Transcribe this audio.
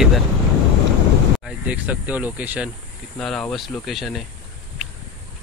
इधर। भाई देख सकते हो लोकेशन कितना रावस लोकेशन है।